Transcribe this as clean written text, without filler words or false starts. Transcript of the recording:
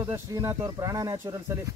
ಶ್ರೀನಾಥ್ ಅವ್ರ ಪ್ರಾಣ ನ್ಯಾಚುರಲ್ಸ್ ಅಲ್ಲಿ.